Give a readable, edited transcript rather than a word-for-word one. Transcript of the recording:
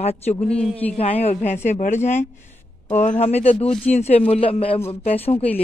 रात चुगनी इनकी गायें और भैंसें बढ़ जाएं। और हमें तो दूध जी इनसे पैसों का ही।